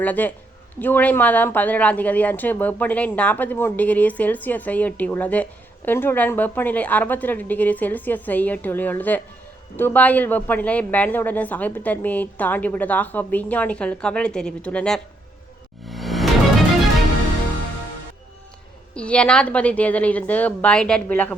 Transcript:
உள்ளது. ஜூலை மாதம் 17ஆம் தேதி அன்று வெப்பநிலை 43 டிகிரி செல்சியஸை எட்டியுள்ளது. இன்றுடன் வெப்பநிலை 62 டிகிரி செல்சியஸை எட்டியுள்ளது. துபாயில் வெப்பநிலை மனித உடலின் சகிப்புத்தன்மையை தாண்டிவிட்டதாக விஞ்ஞானிகள் கவலை தெரிவித்துள்ளனர். ஜனாதிபதி தேர்தலில் இருந்து பைடன் விலக.